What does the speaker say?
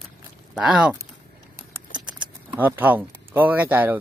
Đã không? Hộp thùng có cái chai rồi.